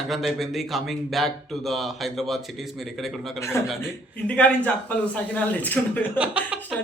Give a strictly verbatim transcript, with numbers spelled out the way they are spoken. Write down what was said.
సంక్రాంతి అయిపోయింది. Coming back to the Hyderabad cities. మీరు ఎక్కడెక్కడ ఉన్నా అక్కడెక్కడ ఉండండి. ఇంటికాడ నుంచి అప్పలు సకినాలు తెచ్చుకున్నారు కదా.